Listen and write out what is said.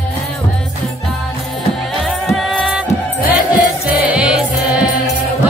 ወስልጣን።